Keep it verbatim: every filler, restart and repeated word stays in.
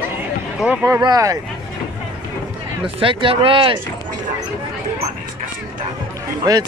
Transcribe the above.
Going for a ride. Let's take that ride. Wait.